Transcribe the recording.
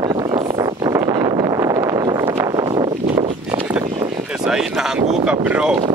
Sasa hii inaanguka bro.